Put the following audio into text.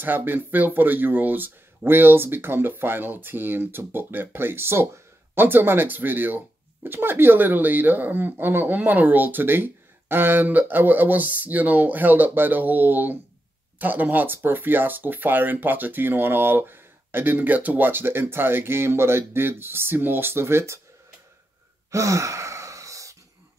Have been filled for the Euros. Wales become the final team to book their place. So, until my next video, which might be a little later, I'm on a roll today, and I was, you know, held up by the whole Tottenham Hotspur fiasco, firing Pochettino and all. I didn't get to watch the entire game, but I did see most of it.